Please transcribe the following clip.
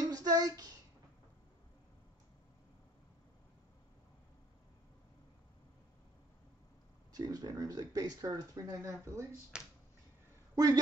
Riemsdyk. James Van Riemsdyk base card of 399 for the Leafs. We've